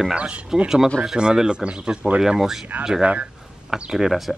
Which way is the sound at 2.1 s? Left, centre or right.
Centre.